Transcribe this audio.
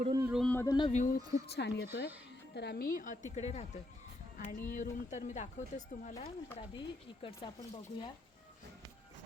इकडून रूममधून ना व्ह्यू खूप छान येतो आहे, तर आम्ही तिकडे राहतो आहे. आणि रूम तर मी दाखवतेच तुम्हाला, तर आधी इकडचं आपण बघूया.